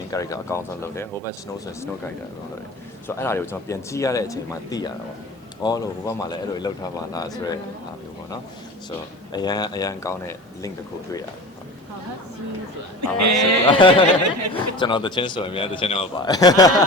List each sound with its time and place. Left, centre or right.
0.1 s a man's voice: centre
3.2 s a man's voice: centre
9.3 s a man's voice: centre
13.0 s speech: right
13.7 s a man's voice: centre